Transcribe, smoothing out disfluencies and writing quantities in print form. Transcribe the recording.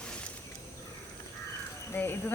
ഇത്.